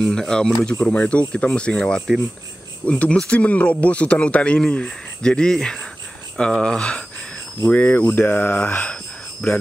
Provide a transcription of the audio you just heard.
Menuju ke rumah itu kita mesti ngelewatin untuk mesti menerobos hutan-hutan ini. Jadi gue udah berada.